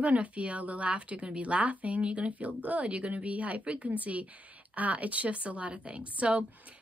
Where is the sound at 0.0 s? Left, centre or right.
Right.